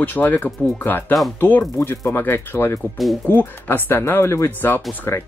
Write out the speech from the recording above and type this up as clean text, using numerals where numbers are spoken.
Человека-паука. Там Тор будет помогать Человеку-пауку останавливать запуск ракеты.